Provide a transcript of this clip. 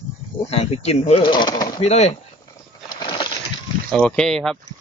โอ้ หางคือกิน เฮ้ย ออก ออก พี่เลย โอเคครับ